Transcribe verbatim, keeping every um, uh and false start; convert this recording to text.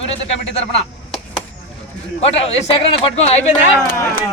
అభివృద్ధి కమిటీ తరపున కొట్ట సేకరణ పట్టుకో, అయిపోయిందా?